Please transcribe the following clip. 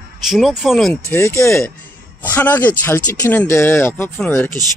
준호폰은 되게 환하게 잘 찍히는데 아빠폰은 왜 이렇게